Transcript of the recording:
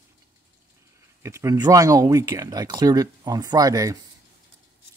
It's been drying all weekend. I cleared it on Friday.